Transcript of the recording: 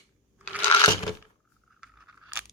(no speech)